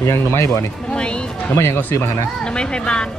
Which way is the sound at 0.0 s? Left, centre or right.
Left.